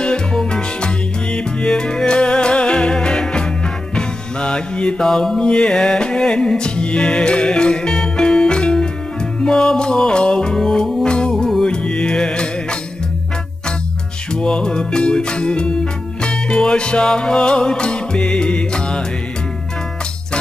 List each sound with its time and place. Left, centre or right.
0.0 s music: centre
5.0 s music: centre
14.3 s music: centre